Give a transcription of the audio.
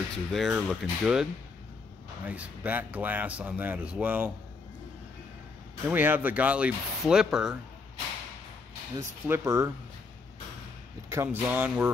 Are there, looking good. Nice back glass on that as well. Then we have the Gottlieb Flipper. This flipper, it comes on. We're